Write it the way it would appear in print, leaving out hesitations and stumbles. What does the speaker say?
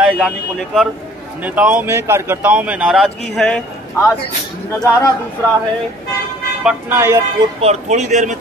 जाने को लेकर नेताओं में, कार्यकर्ताओं में नाराजगी है। आज नज़ारा दूसरा है पटना एयरपोर्ट पर। थोड़ी देर में।